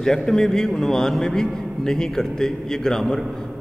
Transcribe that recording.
Subject में भी, उन्वान में भी नहीं करते। ये ग्रामर।